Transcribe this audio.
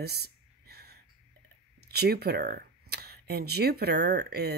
Jupiter. And Jupiter